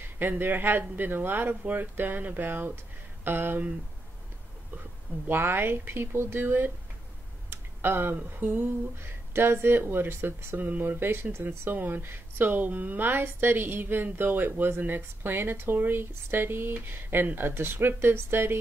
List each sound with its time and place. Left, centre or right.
0.2 s speech: right
5.3 s speech: right